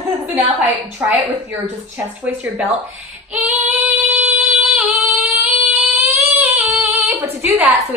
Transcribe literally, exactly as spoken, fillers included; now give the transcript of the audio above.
So now if I try it with your just chest voice, your belt, but to do that, so